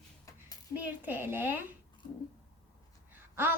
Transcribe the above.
1 TL.